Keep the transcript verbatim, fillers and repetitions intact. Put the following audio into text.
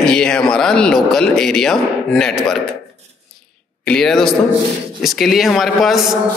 ये है हमारा local area network. Clear है दोस्तों? इसके लिए हमारे पास।